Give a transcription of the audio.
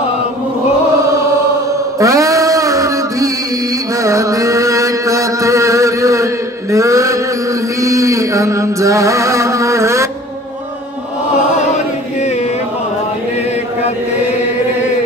और दीवाने का तेरे नेक ही अंजाम हो। और दीवाने का तेरे।